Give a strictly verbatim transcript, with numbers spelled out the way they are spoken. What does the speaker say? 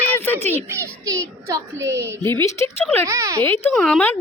এসেছি। Lipstick chocolate. Lipstick chocolate? হ্যাঁ। এই তো আমার।